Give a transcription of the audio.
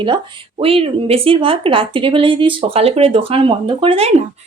ওই বেশিরভাগ রাত্রিবেলা যদি সকালে করে দোকান বন্ধ করে দেয় না।